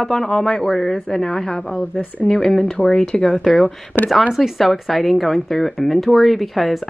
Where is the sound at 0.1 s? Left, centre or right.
Centre.